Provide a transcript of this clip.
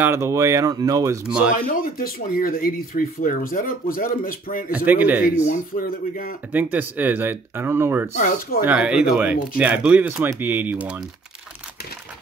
Out of the way, I don't know as much. So I know that this one here, the 83 Fleer, was that a misprint? Is I think it is. 81 Fleer that we got? I think this is. I don't know where it's. All right, let's go ahead. All right, either way. Yeah, I believe this might be 81.